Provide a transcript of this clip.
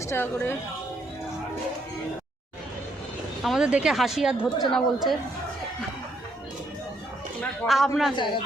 টাকা করে। আমাদের দেখে হাসি আর ধরছে না বলছে। আপনার।